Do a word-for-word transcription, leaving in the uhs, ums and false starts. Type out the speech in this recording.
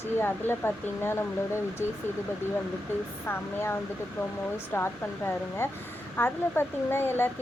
அதில் பார்த்தீங்கன்னா நம்மளோட விஜய் சேதுபதி வந்துட்டு செம்மையாக வந்துட்டு ப்ரோமோவை ஸ்டார்ட் பண்ணுறாருங்க. அதில் பார்த்தீங்கன்னா எல்லாருக்கும்.